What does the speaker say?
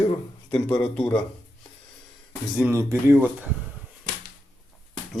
Температура в зимній період.